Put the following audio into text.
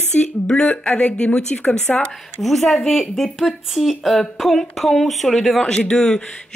Ici, bleu avec des motifs comme ça. Vous avez des petits pompons sur le devant. J'ai deux.